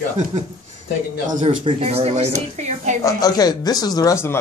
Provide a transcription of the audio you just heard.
Go. Take and go. I was here speaking to her There's the later. receipt for your payroll. Okay, this is the rest of my.